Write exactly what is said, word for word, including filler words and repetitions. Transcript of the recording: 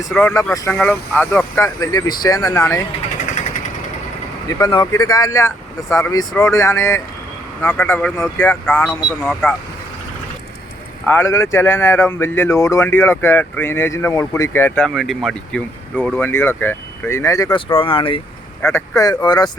റോഡിന്റെ പ്രശ്നങ്ങളും അതൊക്കെ വലിയ വിഷയം തന്നെയാണ്. ഇപ്പം നോക്കിയിട്ട് കാര്യമില്ല. സർവീസ് റോഡ് ഞാൻ നോക്കട്ടെ, ഇവിടെ നോക്കിയാൽ കാണും, നമുക്ക് നോക്കാം. ആളുകൾ ചില നേരം വലിയ ലോഡ് വണ്ടികളൊക്കെ ഡ്രെയിനേജിന്റെ മുകളിൽ കൂടി കയറ്റാൻ വേണ്ടി മടിക്കും. ലോഡ് വണ്ടികളൊക്കെ ഡ്രെയിനേജൊക്കെ സ്ട്രോങ് ആണ്. ഇടയ്ക്ക് ഓരോ.